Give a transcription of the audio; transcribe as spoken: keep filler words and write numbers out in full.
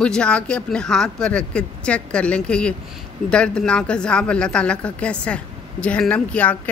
बुझा के अपने हाथ पर रख के चेक कर लें कि ये दर्दनाक अजाब अल्लाह ताला का कैसा है, जहन्नम की आग।